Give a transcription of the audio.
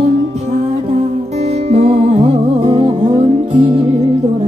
바다 먼 길 돌아.